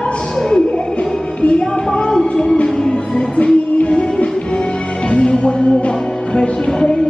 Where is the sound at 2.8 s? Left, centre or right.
Left.